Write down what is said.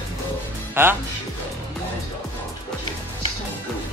हाँ।